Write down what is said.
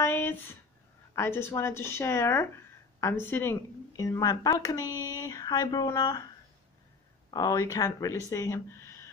Guys, I just wanted to share. I'm sitting in my balcony. Hi, Bruno. Oh, you can't really see him.